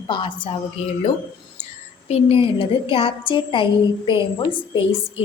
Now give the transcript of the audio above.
പാസ്സാവുകയുള്ളൂ. പിന്നെ ഉള്ളത് captcha type ചെയ്യുമ്പോൾ സ്പേസ്.